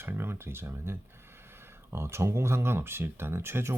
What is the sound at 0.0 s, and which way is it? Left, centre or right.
Speech, right.